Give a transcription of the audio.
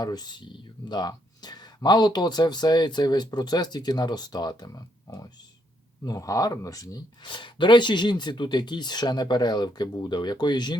Росію. Да. Мало того, це все, цей весь процес тільки наростатиме. Ось. Ну, гарно ж, ні? До речі, жінці тут якісь ще непереливки буде, у якої жінки.